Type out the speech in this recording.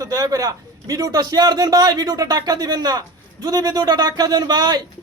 দয়া করে ভিডিওটা শেয়ার দেন ভাই, ভিডিওটা টাকা দিবেন না। যদি ভিডিওটা টাকা দেন ভাই,